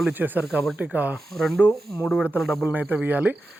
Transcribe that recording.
చేశారు కాబట్టి ఇక 2, 3 విడతల డబ్బులను అయితే వేయాలి.